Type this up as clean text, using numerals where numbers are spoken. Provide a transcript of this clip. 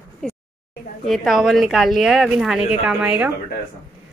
ये टॉवल निकाल लिया है, अभी नहाने के काम आएगा। बेटा ऐसा।